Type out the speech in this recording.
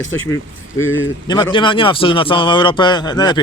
Jesteśmy Nie ma wstydu na całą Europę, najlepiej.